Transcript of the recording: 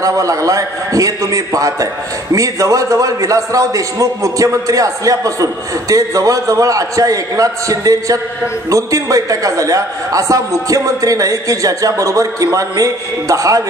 करावा लागलाय हे तुम्ही पाहताय. मी जवळजवळ विलासराव देशमुख मुख्यमंत्री असल्यापासून ते जवळजवळ आजच्या एकनाथ शिंदेच्या 2-3 बैठका झाल्या, असा मुख्यमंत्री नाही की ज्याच्याबरोबर किमान मी 10